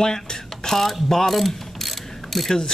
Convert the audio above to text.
Plant pot bottom because it's